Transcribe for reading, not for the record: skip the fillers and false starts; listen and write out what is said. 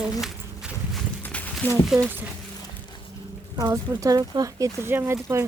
Arkadaşlar. Az bu tarafa getireceğim. Hadi.